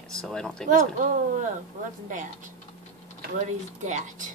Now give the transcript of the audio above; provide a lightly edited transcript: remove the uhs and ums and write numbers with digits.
So I don't think it's gonna... Whoa, whoa, whoa, what's that? What is that?